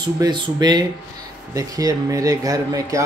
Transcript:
सुबह सुबह देखिए मेरे घर में क्या।